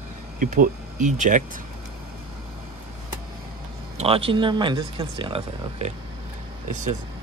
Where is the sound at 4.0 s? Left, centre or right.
Centre.